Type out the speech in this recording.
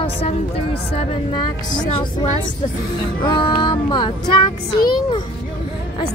737 MAX Southwest, taxiing.